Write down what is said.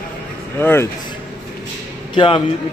Right. Can't